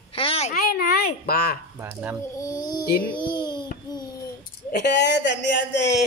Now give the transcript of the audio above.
2 2 2 3 3 5 9. Ê, thanh niên gì?